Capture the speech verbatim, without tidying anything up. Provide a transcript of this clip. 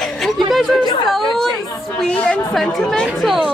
You guys are so sweet and sentimental.